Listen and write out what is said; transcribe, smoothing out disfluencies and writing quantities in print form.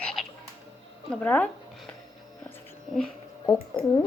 Dobra. O.